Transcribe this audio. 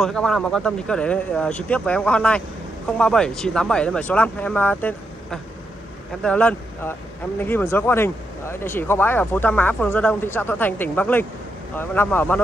Các bác nào mà quan tâm thì có thể trực tiếp với em qua hotline 037 987 765. Em tên là Lân. Em ghi vào dưới có màn hình. Địa chỉ kho bãi ở phố Tam Mã, phường Gia Đông, thị xã Thuận Thành, tỉnh Bắc Ninh. Nằm ở.